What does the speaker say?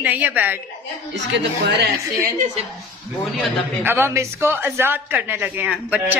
नहीं है बैट। इसके तो पर ऐसे हैं जैसे वो नहीं होता। अब हम इसको आजाद करने लगे हैं। बच्चा।